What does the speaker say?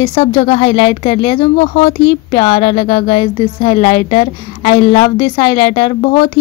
सब जगह हाईलाइट कर लिया, तो बहुत ही प्यारा लगा guys this highlighter. I love this highlighter, बहुत ही।